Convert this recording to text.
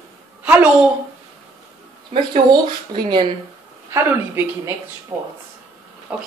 Hallo! Ich möchte hochspringen. Hallo, liebe Kinect Sports.